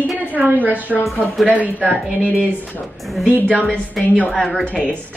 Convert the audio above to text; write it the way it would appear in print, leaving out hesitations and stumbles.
Vegan Italian restaurant called Pura Vita, and it is the dumbest thing you'll ever taste.